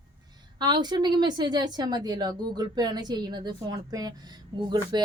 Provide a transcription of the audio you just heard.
ആവശ്യമുണ്ടെങ്കിൽ മെസ്സേജ് അയച്ചാൽ മതിയല്ലോ. ഗൂഗിൾ പേ ആണ് ചെയ്യുന്നത്, ഫോൺ പേ, ഗൂഗിൾ പേ.